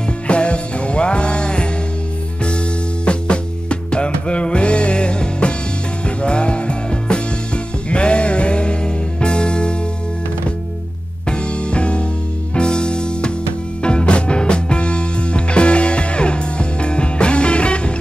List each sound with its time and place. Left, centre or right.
0.3 s music: left
3.1 s music: left
11.2 s music: left